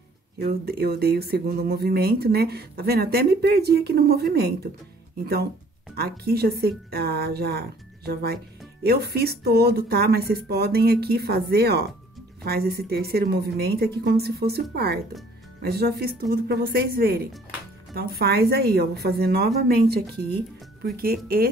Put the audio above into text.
Eu dei o segundo movimento, né? Tá vendo? Até me perdi aqui no movimento. Então, aqui já sei, já vai. Eu fiz todo, tá? Mas vocês podem aqui fazer, ó. Faz esse terceiro movimento aqui como se fosse o quarto. Mas eu já fiz tudo pra vocês verem. Então, faz aí, ó. Vou fazer novamente aqui, porque